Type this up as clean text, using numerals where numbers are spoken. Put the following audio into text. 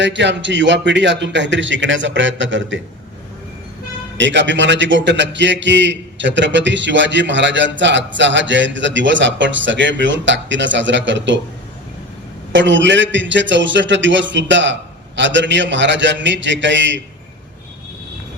आहे की आमची युवा पिढी यातून काहीतरी शिकण्याचा प्रयत्न करते. एक अभिमानाची गोष्ट नक्की आहे की छत्रपती शिवाजी महाराजांचा आजचा हा जयंतीचा दिवस आपण सगळे मिळून ताकदीनं साजरा करतो, पण उरलेले 364 दिवस सुद्धा आदरणीय महाराजांनी जे काही